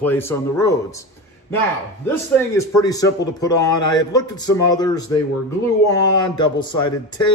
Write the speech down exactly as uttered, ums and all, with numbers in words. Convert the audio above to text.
Place on the roads. Now, this thing is pretty simple to put on. I had looked at some others. They were glue on, double-sided tape.